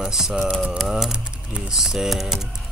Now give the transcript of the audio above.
Masalah desain.